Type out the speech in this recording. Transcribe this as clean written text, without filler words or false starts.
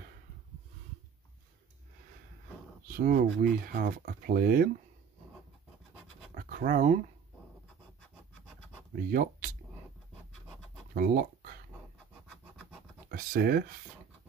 So we have a plane, a crown, a yacht, a lock, a safe,